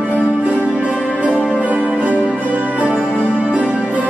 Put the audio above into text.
(no speech)